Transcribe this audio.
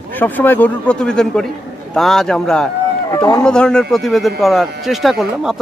সবসময় গরুর প্রতিবেদন করি, তা আজ আমরা এটা অন্য ধরনের প্রতিবেদন করার চেষ্টা করলাম।